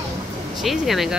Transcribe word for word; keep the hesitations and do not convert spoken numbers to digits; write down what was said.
She's gonna go.